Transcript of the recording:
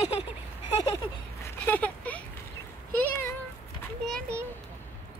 Here.